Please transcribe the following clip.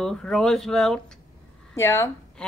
Roosevelt. Yeah.